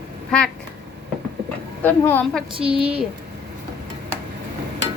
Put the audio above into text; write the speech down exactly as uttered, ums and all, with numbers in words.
ผัก ต้นหอมผักชี